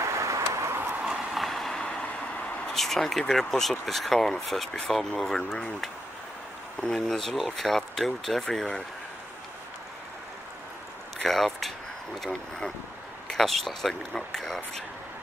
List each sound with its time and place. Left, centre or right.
0.0 s vehicle: right
1.0 s vehicle: centre
2.7 s speech: centre
6.8 s speech: centre
11.2 s speech: centre